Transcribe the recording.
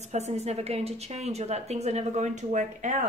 This person is never going to change, or that things are never going to work out.